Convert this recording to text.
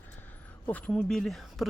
В автомобілі.